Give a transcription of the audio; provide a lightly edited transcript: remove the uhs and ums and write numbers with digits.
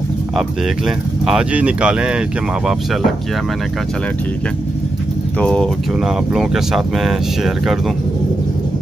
आप देख लें, आज ही निकाले हैं, इसके माँ बाप से अलग किया है। मैंने कहा चलें ठीक है, तो क्यों ना आप लोगों के साथ मैं शेयर कर दूं।